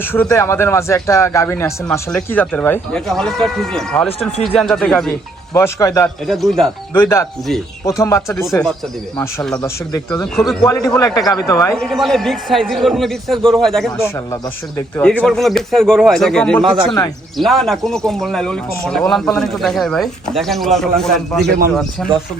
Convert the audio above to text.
শুরুতে আমাদের মাঝে একটা গাভী নিয়ে আসছেন, মাশাআল্লাহ, কি জাতের ভাই? এটা হলস্টার ফ্রিজিয়ান। হলস্টাইন ফ্রিজিয়ান জাতের গাভী। বয়স কয় দাঁত? এটা দুই দাঁত। দুই দাঁত। জি। প্রথম বাচ্চা দিছে। প্রথম বাচ্চা দিবে। মাশাআল্লাহ, দর্শক দেখতে পাচ্ছেন খুবই কোয়ালিটিফুল একটা গাভী তো ভাই। এটা মানে বিগ সাইজ, এর কোনো বিগ সাইজ গরু হয় দেখেন তো। মাশাআল্লাহ, দর্শক দেখতে পাচ্ছেন। এর উপর কোনো বিগ সাইজ গরু হয় দেখেন, এর মাজা কম্বল কিছু নাই? না না, কোনো কম্বল নাই, ললি কম্বল নাই। ওলান পালান একটু দেখাই ভাই। দেখেন উলান পালান চারদিকে ওলান পালান দেখতে মানুষ পাচ্ছেন। দর্শক।